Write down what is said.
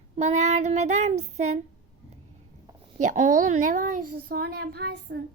Bana yardım eder misin? Ya oğlum ne banyosu, sonra yaparsın.